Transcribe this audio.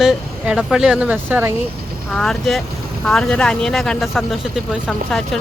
ഇടപ്പള്ളി വന്ന് ബസ് ഇറങ്ങി ആർജയുടെ അനിയനെ കണ്ട സന്തോഷത്തിൽ പോയി.